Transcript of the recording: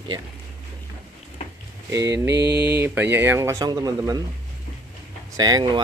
Ya. Ini banyak yang kosong teman-teman. Saya ngeluarin.